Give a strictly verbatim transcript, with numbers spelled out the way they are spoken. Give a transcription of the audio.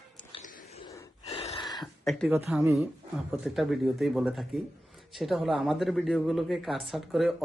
একটি কথা আমি প্রত্যেকটা ভিডিওতেই বলে থাকি, সেটা হলো আমাদের ভিডিওগুলোকে কাটছাট করে।